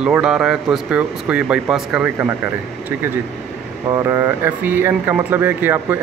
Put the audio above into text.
Load आ रहा है तो इस पर उसको ये बाईपास करे का ना करे, ठीक है जी। और FEN का मतलब है कि आपको।